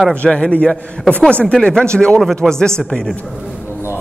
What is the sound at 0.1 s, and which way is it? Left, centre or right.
A man's voice, left.